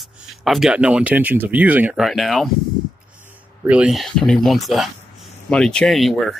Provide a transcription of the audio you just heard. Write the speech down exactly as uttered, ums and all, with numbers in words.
I've got no intentions of using it right now. Really don't even want the muddy chain anywhere.